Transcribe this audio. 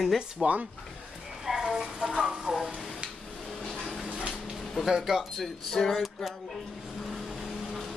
In this one, we're going to go up to zero ground.